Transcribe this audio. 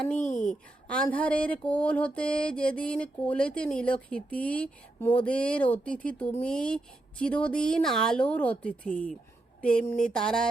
রানী। আঁধারের কোল হতে যেদিন কোলেতে নিল ক্ষিতি, মোদের অতিথি তুমি চিরদিন আলোর অতিথি। তেমনি তারা।